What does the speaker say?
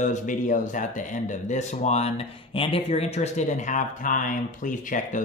Those videos at the end of this one. And if you're interested and have time, please check those.